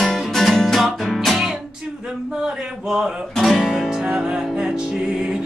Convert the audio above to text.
and drop them into the muddy water of the Tallahatchie.